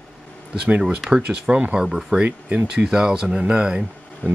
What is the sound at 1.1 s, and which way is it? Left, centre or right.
Speech, right.